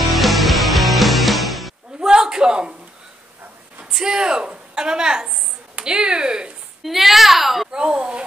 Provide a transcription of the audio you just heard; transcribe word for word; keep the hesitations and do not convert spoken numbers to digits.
Welcome to M M S News Now. Roll.